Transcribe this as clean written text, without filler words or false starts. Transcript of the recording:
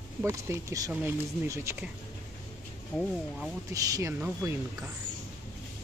Бачите, які шалені знижечки. О, а от іще новинка.